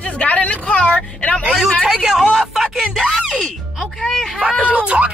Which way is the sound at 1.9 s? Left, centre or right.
Right.